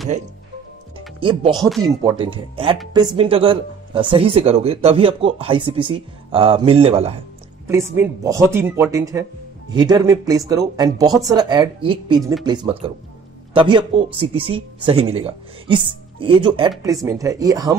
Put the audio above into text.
है, ये बहुत ही इंपॉर्टेंट है। एड प्लेसमेंट अगर सही से करोगे तभी आपको हाई सीपीसी मिलने वाला है। प्लेसमेंट बहुत ही इंपॉर्टेंट है। हेडर में प्लेस करो एंड बहुत सारा एड एक पेज में प्लेस मत करो, तभी आपको सीपीसी सही मिलेगा। ये जो एड प्लेसमेंट है ये हम